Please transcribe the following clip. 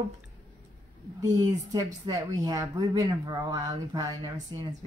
These tips that we have, we've been in for a while, you've probably never seen us.